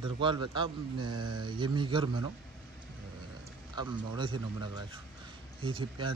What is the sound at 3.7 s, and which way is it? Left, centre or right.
Speech, centre.